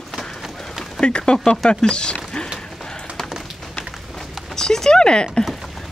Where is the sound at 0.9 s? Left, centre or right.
Left.